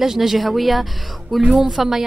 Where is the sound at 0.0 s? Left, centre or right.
Centre.